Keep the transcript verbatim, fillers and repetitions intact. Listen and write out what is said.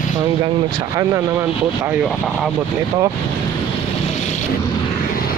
Hanggang saan na naman po tayo aabot nito?